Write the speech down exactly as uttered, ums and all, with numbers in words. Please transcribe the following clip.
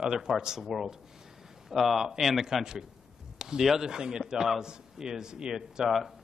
Other parts of the world uh, and the country. The other thing it does is it uh,